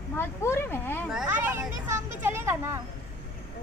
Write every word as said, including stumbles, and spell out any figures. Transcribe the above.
भोजपुरी में? अरे हिंदी सॉन्ग भी चलेगा ना।